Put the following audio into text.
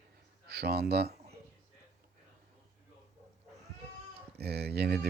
Şu anda yeni.